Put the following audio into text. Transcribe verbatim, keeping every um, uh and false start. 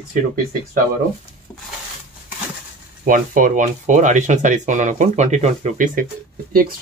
Sixty rupees extra வரும். One four one four additional sarees ஒன்று இருக்கும், twenty twenty rupees extra.